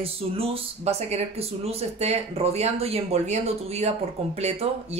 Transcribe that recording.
En su luz, vas a querer que su luz esté rodeando y envolviendo tu vida por completo. Y